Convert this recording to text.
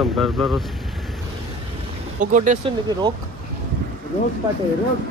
Blur blur వస్తుంది. కొట్టేస్తుంది ఇది రోక్. రోక్ పట్టే రోక్.